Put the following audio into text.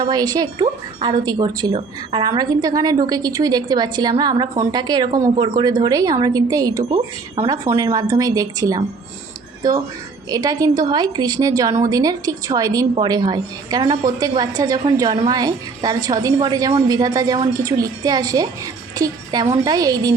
সবাই এসে একটু আরতি করছিল। আর আমরা কিন্তু এখানে ঢুকে কিছুই দেখতে পাচ্ছিলাম না, আমরা ফোনটাকে এরকম উপর করে ধরেই আমরা কিন্তু এইটুকু আমরা ফোনের মাধ্যমেই দেখছিলাম। তো এটা কিন্তু হয় কৃষ্ণের জন্মদিনের ঠিক 6 দিন পরে হয়, কেননা প্রত্যেক বাচ্চা যখন জন্মায় তার 6 দিন পরে যেমন বিধাতা যেমন কিছু লিখতে আসে, ঠিক তেমনটাই এই দিন।